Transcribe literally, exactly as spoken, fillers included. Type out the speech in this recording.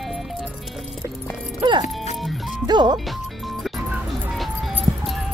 ほら、どう？